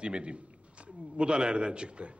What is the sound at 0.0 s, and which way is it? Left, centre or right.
A man's voice, right.